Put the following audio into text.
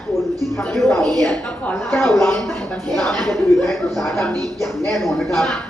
ตัวหนึ่งที่ทำให้เราเนี่ย ต้องขอลา ก้าวล้ำ ต่างประเทศ นำคนอื่นในอุตสาหกรรมนี้อย่างแน่นอนนะครับ